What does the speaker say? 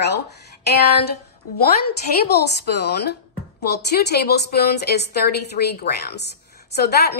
And 1 tablespoon, well, 2 tablespoons is 33 grams. So that